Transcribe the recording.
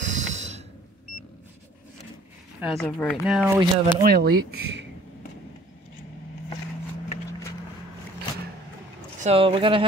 As of right now, we have an oil leak. So we're gonna